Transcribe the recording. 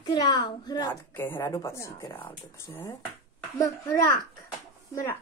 Král. Hrad. Tak, ke hradu patří král, dobře. Mrak. Mrak.